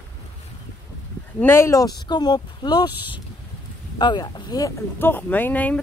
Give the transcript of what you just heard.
Nee, los. Kom op. Los. Oh ja, weer hem toch meenemen.